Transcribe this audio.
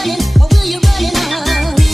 Or will you run?